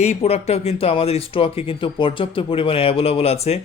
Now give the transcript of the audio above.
এই প্রোডাক্টটাও কিন্তু আমাদের স্টকে কিন্তু পর্যাপ্ত পরিমাণে অ্যাভেলেবল আছে।